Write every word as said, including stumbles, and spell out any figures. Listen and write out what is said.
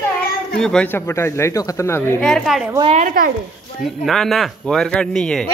ये भाई साहब बटा लाइटो खतरनाक हुई। एयर कार्ड है वो, एयर कार्ड है। ना ना वो एयर कार्ड नहीं है।